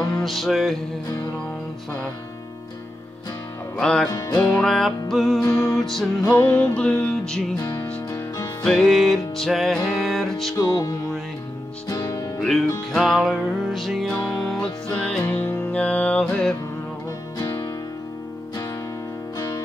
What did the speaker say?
Set on fire. I like worn out boots and old blue jeans, faded tattered school rings, and blue collars the only thing I'll ever own.